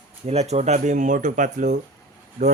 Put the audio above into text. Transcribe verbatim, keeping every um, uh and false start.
ఇలా చోటా భీమ్, మోటు పట్లు.